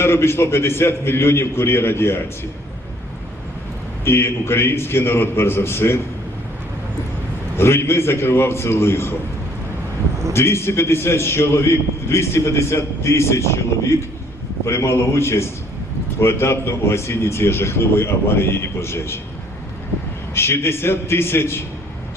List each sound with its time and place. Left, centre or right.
0.0 s a man's voice: left
4.0 s a man's voice: left
7.5 s a man's voice: left
10.3 s a man's voice: left
20.3 s a man's voice: left